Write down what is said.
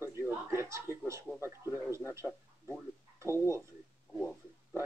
Pochodzi od greckiego słowa, które oznacza ból połowy głowy.